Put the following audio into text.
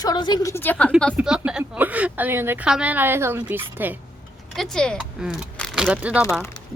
처럼 생기지 않았어요. 아니, 근데 카메라에서는 비슷해. 그치? 응. 이거 뜯어봐.